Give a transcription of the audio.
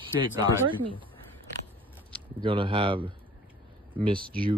Shit, guys. Hurt me. We're gonna have Miss Ju.